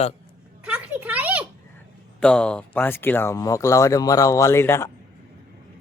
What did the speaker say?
ખાખરી ખાઈ. તો 5 કિલો મોકલાવો ને મારા વાલીડા.